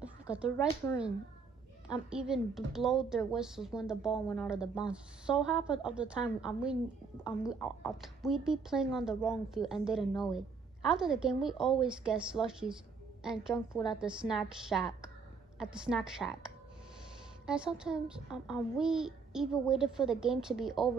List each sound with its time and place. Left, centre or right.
0.0 s a sound: centre
2.0 s a woman's voice: centre
17.5 s a woman's voice: centre